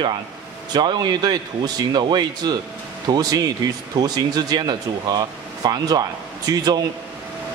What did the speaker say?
栏，主要用于对图形的位置、图形与图形之间的组合、反转、居中。